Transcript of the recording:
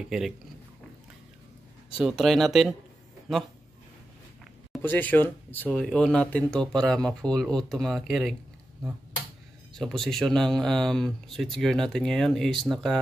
Kirig. So try natin, no? Position. So i-on natin to para ma-full auto mga kirig, no? So position ng switchgear natin ngayon is naka